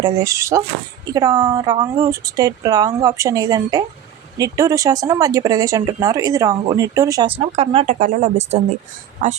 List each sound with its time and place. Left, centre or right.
0.0 s a man's voice: centre; by 9.4 s right